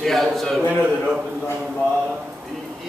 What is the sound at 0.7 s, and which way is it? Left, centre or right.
Speech, centre.